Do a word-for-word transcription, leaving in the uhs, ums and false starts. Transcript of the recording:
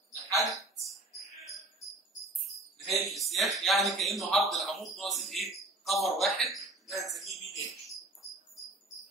لحد نهاية الاسياخ، يعني كأنه عرض العمود ناقص الايه؟ cover واحد، ده هنسميه B dash.